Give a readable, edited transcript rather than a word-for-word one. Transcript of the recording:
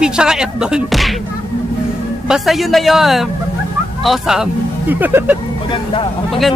P tsaka F doon. Basta yun na yun. Awesome. Maganda. Maganda.